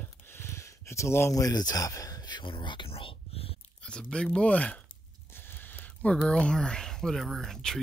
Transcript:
It's a long way to the top if you want to rock and roll. That's a big boy or girl or whatever tree.